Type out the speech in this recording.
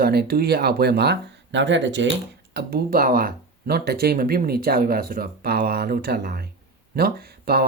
တာနဲ့သူ့ရဲ့အောက်ပွဲမှာနောက်ထပ်တစ်ကြိမ်အပူပါဝါနော်တစ်ကြိမ်မပြည့်မနေကြပြီပါဆိုတော့ပါဝါလို့ထပ်လာတယ်နော်ပါဝါ။